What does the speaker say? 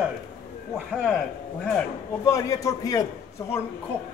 Och här och här. Och varje torped så har de